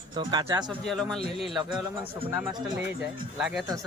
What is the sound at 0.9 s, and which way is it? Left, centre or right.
Speech, centre.